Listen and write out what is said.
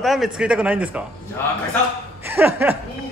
ラーメン作りたくないんですか？じゃあ解散。